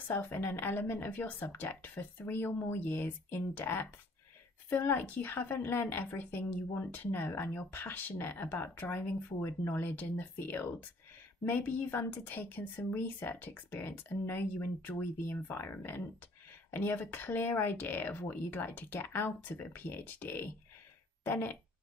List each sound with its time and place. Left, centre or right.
0.1 s a woman's voice: left